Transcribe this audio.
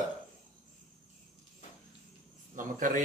നമുക്കറിയാം.